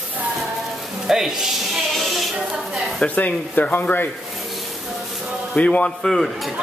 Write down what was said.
Hey! They're saying they're hungry. We want food.